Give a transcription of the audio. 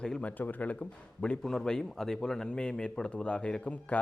வகையில் மற்றவர்களுக்கும் விழிப்புணர்வையும் அதே போல நன்மையையும் ஏற்படுத்துவதாக இருக்கும்.